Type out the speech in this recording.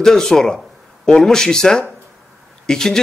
Sonra olmuş ise ikinci.